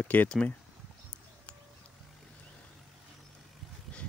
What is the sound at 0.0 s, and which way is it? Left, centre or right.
Speech, left.